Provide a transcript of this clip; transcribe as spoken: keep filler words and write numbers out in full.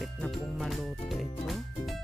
Na pong maluto ito.